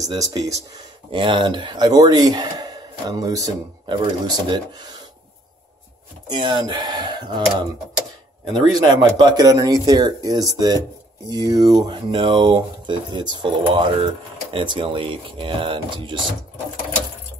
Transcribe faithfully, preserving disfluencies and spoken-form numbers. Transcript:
This piece. And I've already unloosened, I've already loosened it. And, um, and the reason I have my bucket underneath here is that you know that it's full of water and it's gonna leak, and you just